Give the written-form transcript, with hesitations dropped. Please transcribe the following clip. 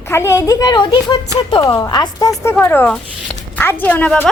খালি এদিক আর ওদিক হচ্ছে তো, আস্তে আস্তে করো। আর যেও না বাবা।